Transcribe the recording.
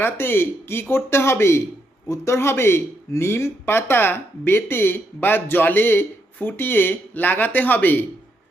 সারাতে কী করতে হবে? উত্তর হবে নিম পাতা বেটে বা জলে ফুটিয়ে লাগাতে হবে।